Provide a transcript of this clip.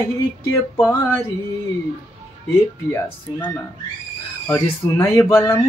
ही के पारी। ए पिया सुना ना, अरे सुना ये बलम।